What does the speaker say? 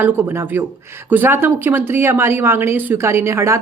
તાલુકો બનાવ્યો. ગુજરાતના મુખ્યમંત્રીએ અમારી માંગણી સ્વીકારીને હડાદ.